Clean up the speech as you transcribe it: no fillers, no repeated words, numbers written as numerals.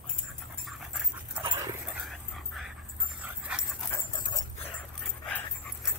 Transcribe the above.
(no speech)